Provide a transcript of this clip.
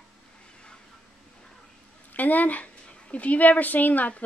And then, if you've ever seen like